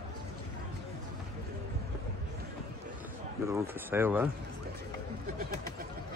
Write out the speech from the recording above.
Another one for sale there.